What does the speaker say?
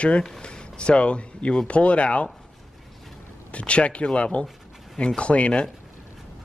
So you would pull it out to check your level and clean it.